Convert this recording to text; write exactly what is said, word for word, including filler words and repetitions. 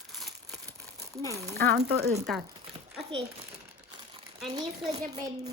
ไหน เอาอันตัวอื่นก่อน โอเค อันนี้คือจะเป็น